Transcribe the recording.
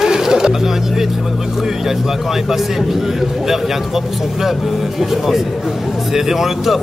Benjamin Nivet, très bonne recrue, il a joué à Caen l'année passée, puis là il revient 3 pour son club. Franchement, c'est vraiment le top.